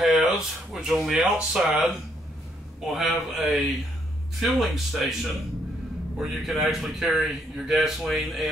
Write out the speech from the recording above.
Has, which on the outside will have a fueling station where you can actually carry your gasoline.